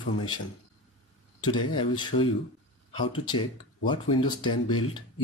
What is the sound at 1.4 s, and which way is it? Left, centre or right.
Speech, centre.